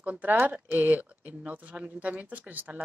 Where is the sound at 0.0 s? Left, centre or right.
Right.